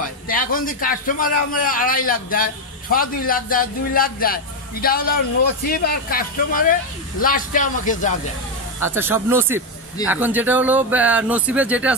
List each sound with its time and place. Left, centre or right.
0.0 s speech: left
8.8 s speech: centre